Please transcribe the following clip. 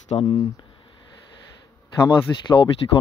Dann kann man sich, glaube ich, die